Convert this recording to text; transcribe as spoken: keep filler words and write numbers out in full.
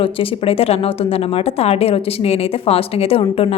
వచ్చేసి ఇప్పుడైతే రన్ అవుతుందన్నమాట. థర్డ్ ఇయర్ వచ్చేసి నేనైతే ఫాస్టింగ్ అయితే ఉంటున్నాను.